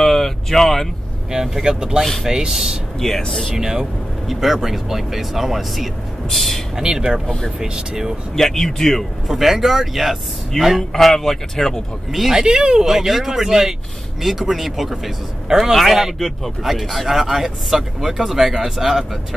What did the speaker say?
John. Gonna pick up the blank face. Yes. As you know. You better bring his blank face. I don't want to see it. I need a better poker face too. Yeah, you do. For Vanguard, yes. You have like a terrible poker face. I do. No, like, me and Cooper need poker faces. I have a good poker face. I suck when it comes to Vanguard. I have a terrible.